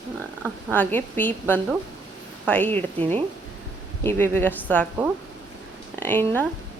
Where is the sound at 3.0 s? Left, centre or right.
Centre.